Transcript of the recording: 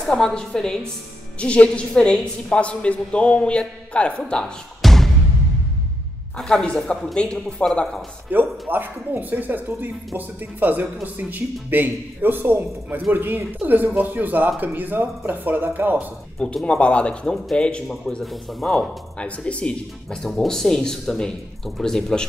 Camadas diferentes, de jeitos diferentes e passa o mesmo tom e é, cara, fantástico. A camisa fica por dentro ou por fora da calça? Eu acho que o bom senso é tudo e você tem que fazer o que você sentir bem. Eu sou um pouco mais gordinho, então às vezes eu gosto de usar a camisa pra fora da calça. Pô, tô numa balada que não pede uma coisa tão formal, aí você decide. Mas tem um bom senso também. Então, por exemplo, eu acho